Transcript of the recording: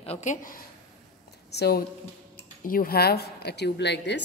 Okay, so you have a tube like this.